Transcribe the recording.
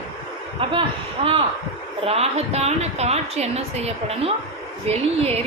அப்போ ஹா ராகத்தான காற்று என்ன செய்யப்படணும்? வெளியேறி.